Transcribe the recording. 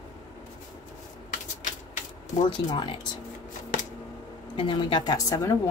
Working on it. And then we got that Seven of